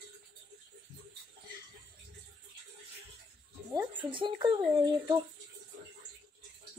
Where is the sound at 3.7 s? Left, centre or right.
Centre.